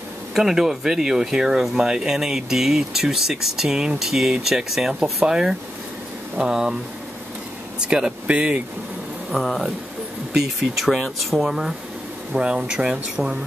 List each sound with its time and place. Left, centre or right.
0.3 s speech: centre
7.8 s speech: centre
9.3 s speech: centre